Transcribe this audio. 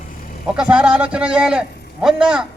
ఒకసారి ఆలోచన చేయాలి. మొన్న